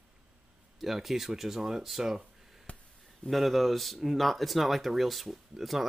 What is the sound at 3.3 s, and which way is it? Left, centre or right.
Speech, centre.